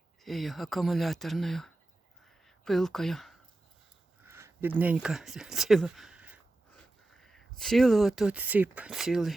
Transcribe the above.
Цією акумуляторною пилкою. Бідненька цілу отут ціп цілий.